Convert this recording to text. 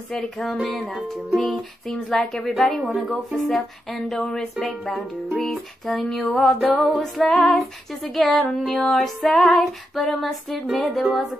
Steady coming after me. Seems like everybody wanna go for self and don't respect boundaries. Telling you all those lies just to get on your side. But I must admit there was a